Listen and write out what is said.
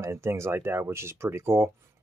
and things like that, which is pretty cool.